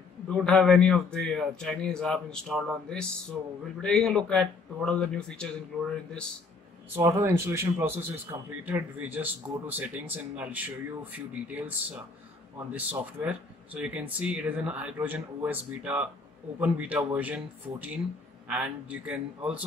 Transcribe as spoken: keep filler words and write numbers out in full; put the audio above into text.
Don't have any of the uh, Chinese app installed on this, so we'll be taking a look at what are the new features included in this. So after the installation process is completed, we just go to settings and I'll show you a few details uh, on this software. So you can see it is an Hydrogen O S beta open beta version fourteen, and you can also